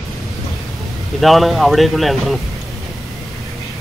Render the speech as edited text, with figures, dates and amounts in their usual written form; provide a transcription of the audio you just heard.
ഇതാണ് അവിടേക്കുള്ള എൻട്രൻസ്.